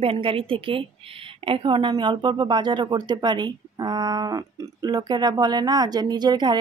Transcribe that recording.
Van গাড়ি থেকে। এখন আমি অল্প অল্প বাজারও করতে পারি। লোকেরা বলে না যে নিজের ঘাড়ে।